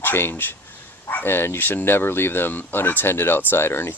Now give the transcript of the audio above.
Change, and you should never leave them unattended outside or anything.